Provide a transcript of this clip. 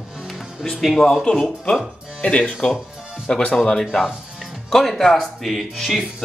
Rispingo Auto Loop ed esco da questa modalità. Con i tasti Shift